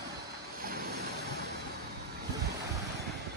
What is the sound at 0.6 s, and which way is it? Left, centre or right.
Vehicle, right.